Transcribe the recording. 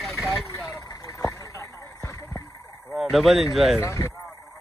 ډبل انجوای.